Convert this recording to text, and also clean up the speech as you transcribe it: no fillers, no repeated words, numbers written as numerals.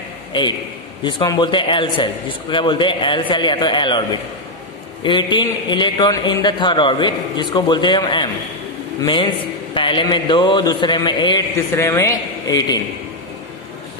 8, जिसको हम बोलते हैं एल सेल, जिसको क्या बोलते हैं? एल सेल या तो L orbit. 18 electron in the third orbit, जिसको बोलते हैं हम एम। मीन्स पहले में 2, दूसरे में 8, तीसरे में 18।